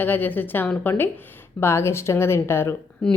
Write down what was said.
చేసి ఇచ్చామనుకోండి బాగా ఇష్టంగా తింటారు.